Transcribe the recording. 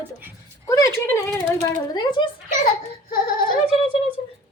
কোথায় আছে? এখানে, এখানে। ওই বার হলো, দেখেছিস? চলো চলো চলো চলো।